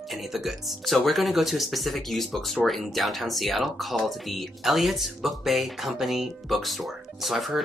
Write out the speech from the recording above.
Any of the goods. So we're going to go to a specific used bookstore in downtown Seattle called the Eliot Book Bay Company Bookstore. So I've heard